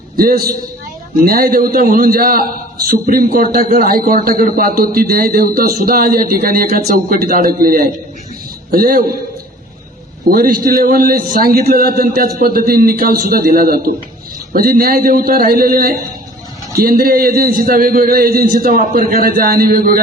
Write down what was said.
जे न्यायदेवता म्हणून ज्या सुप्रीम कोर्टाकडे, हायकोर्टाकडे पाहतो, ती न्यायदेवता सुद्धा आज या ठिकाणी एका चौकटीत अडकलेली आहे. म्हणजे वरिष्ठ लेवलले सांगितलं जातं आणि त्याच पद्धतीने निकाल सुद्धा दिला जातो. म्हणजे न्यायदेवता राहिलेले नाही. केंद्रीय एजन्सीचा, वेगवेगळ्या एजन्सीचा वापर करायचा आणि वेगवेगळ्या.